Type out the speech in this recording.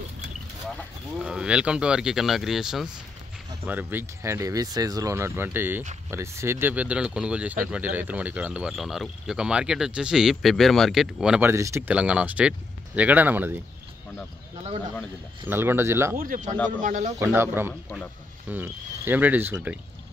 Welcome to RK Kanna creations. మరి big and heavy సైజులో ఉన్నటువంటి మరి సేద్య పెద్దలను కొనుగోలు చేసినటువంటి రైతులు మరి ఇక్కడ అందుబాటులో ఉన్నారు. ఈ యొక్క మార్కెట్ వచ్చేసి Pebbair market, Wanaparthy district, Telangana state. ఎక్కడైనా మనది? నల్గొండ జిల్లా, కొండాపురం. ఏం రేట్ తీసుకుంటారు?